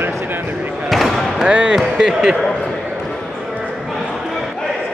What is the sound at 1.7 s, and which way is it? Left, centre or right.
Speech, centre.